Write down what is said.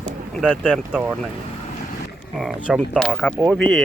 ได้แต้มต่อหนึ่ง ชมต่อครับ โอ้ยพี่เ